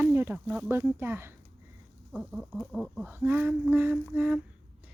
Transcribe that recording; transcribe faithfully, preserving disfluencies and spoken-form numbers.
อยู่ดอกเนาะเบิ่งจ้า โอ้โอ้โอ้โอ้โอ้งามงามงาม